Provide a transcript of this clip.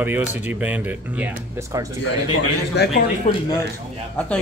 The OCG Bandit. Yeah, this card's too crazy. That card is pretty nuts. I think.